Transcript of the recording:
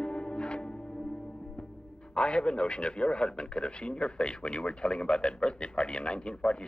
I have a notion if your husband could have seen your face when you were telling about that birthday party in 1947.